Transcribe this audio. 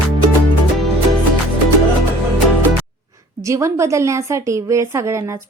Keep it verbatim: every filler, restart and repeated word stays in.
जीवन बदलण्यासाठी वेळ सगळ्यांनाच.